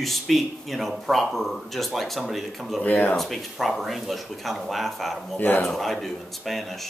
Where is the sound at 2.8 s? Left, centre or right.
Left.